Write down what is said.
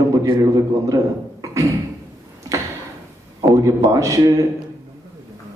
ಬಗ್ಗೆ ಹೇಳಬೇಕು ಅಂದರೆ, ಅವ್ರಿಗೆ ಭಾಷೆ.